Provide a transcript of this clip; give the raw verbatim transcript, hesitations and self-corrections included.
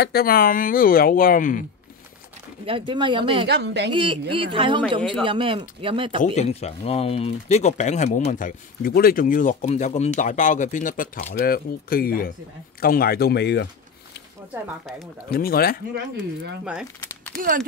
㗎嘛，呢度有啊。有點啊？有咩？而家五餅呢呢太空總署有咩有咩特別？好正常咯，呢個餅係冇問題。如果你仲要落咁有咁大包嘅 peanut butter 咧，OK 嘅，夠捱到尾㗎。我真係擘餅喎，大佬。咁呢個咧？五餅魚啊！唔係。呢個。